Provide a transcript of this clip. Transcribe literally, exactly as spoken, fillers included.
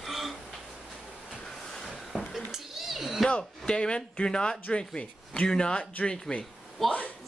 D. No, Damon, do not drink me. Do not drink me. What?